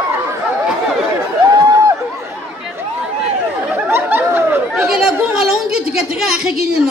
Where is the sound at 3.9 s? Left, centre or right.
Right.